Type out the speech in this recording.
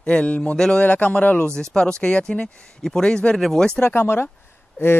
El modelo de la cámara, los disparos que ya tiene, y podéis ver de vuestra cámara.